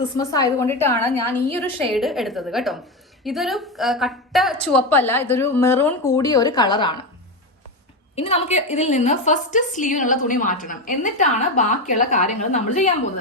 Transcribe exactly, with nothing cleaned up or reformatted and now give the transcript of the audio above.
Christmas ആയതുകൊണ്ടിട്ടാണ് ഞാൻ ഈ ഒരു ഷെയ്ഡ് എടുത്തത് കേട്ടോ. ഇതൊരു ആ, കട്ട ചുവപ്പല്ല, ഇതൊരു മെറൂൺ കൂടിയ ഒരു കളറാണ്. ഇനി നമുക്ക് ഇതിൽ നിന്ന് ഫസ്റ്റ് സ്ലീവിനുള്ള തുണി മാറ്റണം. എന്നിട്ടാണ് ബാക്കിയുള്ള കാര്യങ്ങൾ നമ്മൾ ചെയ്യാൻ പോകുന്നത്.